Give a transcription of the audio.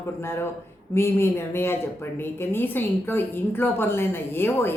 అనుకుంటున్నారో మీ మీ నిర్ణయాలు చెప్పండి. కనీసం ఇంట్లో పనులైనా ఏవో.